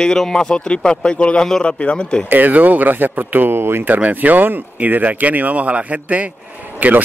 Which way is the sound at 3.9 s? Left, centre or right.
Right.